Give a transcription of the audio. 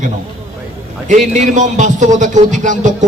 কেন, এই নির্মম বাস্তবতাকে অতিক্রান্ত।